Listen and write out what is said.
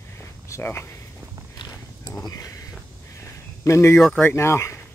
So I'm in New York right now.